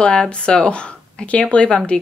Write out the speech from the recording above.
Lab, so I can't believe I'm